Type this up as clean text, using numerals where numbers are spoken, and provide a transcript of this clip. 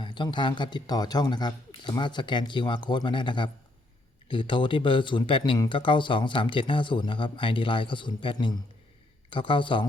ช่องทางการติดต่อช่องนะครับ สามารถสแกน QR code มาได้นะครับ หรือโทรที่เบอร์ 0819923750 นะครับ ID Line ก็ 081 992